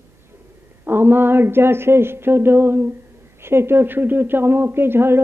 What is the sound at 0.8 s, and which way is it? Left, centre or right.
A woman's voice, right.